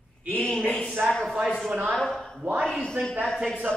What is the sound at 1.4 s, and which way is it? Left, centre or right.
Speech, centre.